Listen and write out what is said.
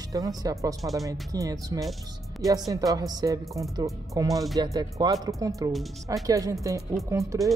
Distância aproximadamente 500 metros, e a central recebe comando de até 4 controles. Aqui a gente tem o